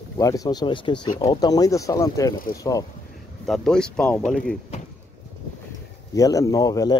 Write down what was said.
Guarda, senão você vai esquecer. Olha o tamanho dessa lanterna, pessoal. Dá 2 palmos, olha aqui. E ela é nova, ela